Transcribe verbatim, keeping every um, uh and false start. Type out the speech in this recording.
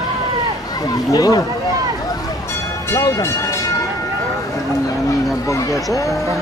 Video हो। हामी यहाँ बग्दैछ।